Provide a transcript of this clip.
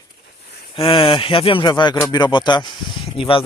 Ja wiym, że wałek robi robotã i